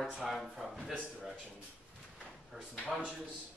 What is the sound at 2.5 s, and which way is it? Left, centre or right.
Speech, centre.